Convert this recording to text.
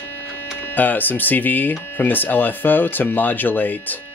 Some CV from this LFO to modulate